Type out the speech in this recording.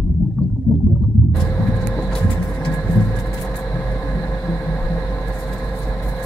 (no speech)